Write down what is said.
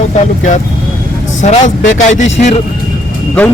तालुक्यात सर्रास बेकायदेशीर गौण.